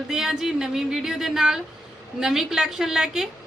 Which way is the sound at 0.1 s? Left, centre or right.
Centre.